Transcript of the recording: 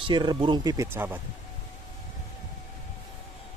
Burung pipit, sahabat.